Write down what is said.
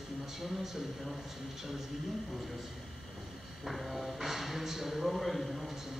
Estimaciones, el ingeniero José Luis Chávez Guillén. De la residencia de obra, el ingeniero José.